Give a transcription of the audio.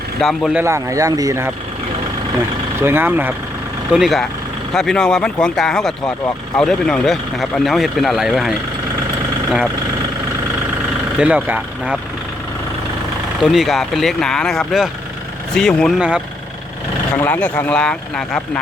ดำบนและล่างให้อย่างดีนะครับ เนี่ยสวยงามนะครับ ตัวนี้ก็ถ้าพี่น้องว่ามันขวางตาเขาก็ถอดออกเอาเด้อพี่น้องเด้อนะครับ อันนี้เขาเฮ็ดเป็นอะไรไว้ให้ นะครับ เสร็จแล้วกะนะครับ ตัวนี้ก็เป็นเหล็กหนานะครับเด้อ สี่หุนนะครับ ข้างหลังกับข้างล่างนะครับหนา